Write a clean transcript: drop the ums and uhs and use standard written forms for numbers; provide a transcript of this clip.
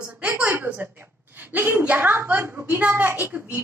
सकते हैं, कोई भी हो सकते हैं। लेकिन यहाँ पर रुबीना का एक वीडियो।